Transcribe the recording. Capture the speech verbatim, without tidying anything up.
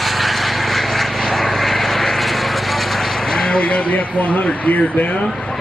Now we got the F one hundred geared down.